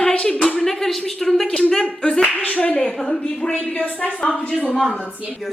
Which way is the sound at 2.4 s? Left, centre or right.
Left.